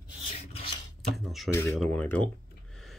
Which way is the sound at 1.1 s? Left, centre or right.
Centre.